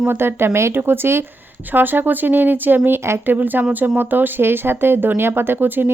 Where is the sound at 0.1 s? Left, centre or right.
Right.